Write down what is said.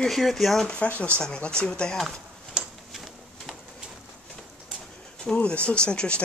We're here at the Island Professional Center. Let's see what they have. Ooh, this looks interesting.